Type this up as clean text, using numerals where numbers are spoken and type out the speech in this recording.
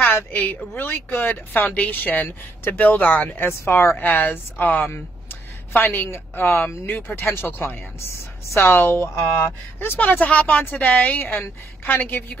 Have a really good foundation to build on as far as finding new potential clients. So I just wanted to hop on today and kind of give you